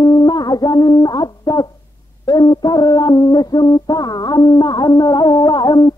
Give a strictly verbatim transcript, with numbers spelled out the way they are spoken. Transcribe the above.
معجن مقدس مكرم مش مطعم مع مروع.